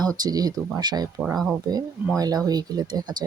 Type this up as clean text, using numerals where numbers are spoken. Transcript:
হচ্ছে যেহেতু বাসায় পরা হবে, ময়লা হয়ে গেলে দেখা যায়।